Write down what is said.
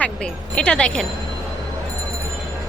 থাকবে। এটা দেখেন।